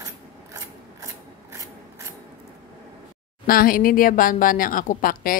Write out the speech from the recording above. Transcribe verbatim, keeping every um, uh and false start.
Nah, ini dia bahan-bahan yang aku pakai.